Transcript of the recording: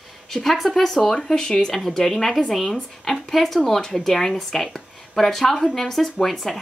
She packs up her sword, her shoes, and her dirty magazines, and prepares to launch her daring escape. But her childhood nemesis won't set